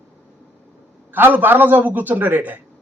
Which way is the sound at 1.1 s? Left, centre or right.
Right.